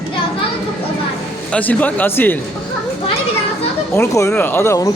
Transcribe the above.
Biraz daha da topla bari. Asil bak Asil. Bari biraz daha da Onu koy onu. Ada onu.